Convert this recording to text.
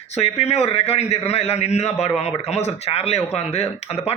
So எப்பயுமே ஒரு recording தியேட்டர்னா எல்லாம் நின்று தான் பாடுவாங்க. பட் கமல் சார் சேர்லேயே உட்காந்து அந்த பாட்டு.